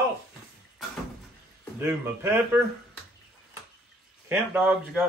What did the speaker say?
Do my pepper. Campdog's got